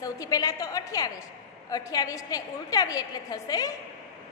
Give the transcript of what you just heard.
સૌથી પહેલાં તો 28, 28ને ઉલટાવીએ એટલે થશે.